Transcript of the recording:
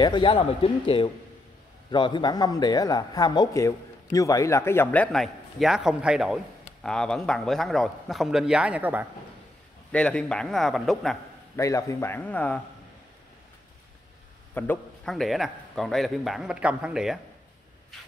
Có giá là 19 triệu, rồi phiên bản mâm đĩa là 21 triệu. Như vậy là cái dòng LED này giá không thay đổi, vẫn bằng với tháng rồi, nó không lên giá nha các bạn. Đây là phiên bản vành đúc nè, đây là phiên bản vành đúc thắng đĩa nè, còn đây là phiên bản vách cong thắng đĩa.